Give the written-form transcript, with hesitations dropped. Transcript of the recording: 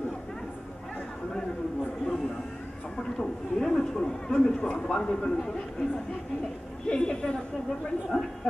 అద్భుతమైనటువంటి వాళ్ళందరూ కూడా చప్పట్లతో ఒకటే మెచ్చుకోవాలి, ఒకటే మెచ్చుకోవాలి, అంత బాగా చెప్పాను. ఏం చెప్పారు ఒకసారి చెప్పండి.